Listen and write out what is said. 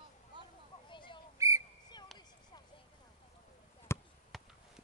Ei se ollut. Se oli sisällä.